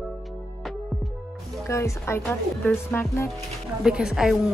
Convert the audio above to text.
Guys, I got this magnet because I